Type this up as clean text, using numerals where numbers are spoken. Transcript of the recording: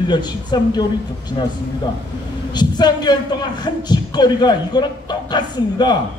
1년 13개월이 지났습니다. 13개월 동안 한 짓거리가 이거랑 똑같습니다.